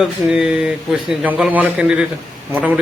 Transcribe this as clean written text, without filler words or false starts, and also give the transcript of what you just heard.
জঙ্গলমহলের candidate মোটামুটি।